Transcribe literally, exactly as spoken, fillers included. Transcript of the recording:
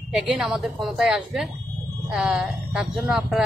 Again আমাদের ক্ষমতায় আসবে, তার জন্য আপনারা।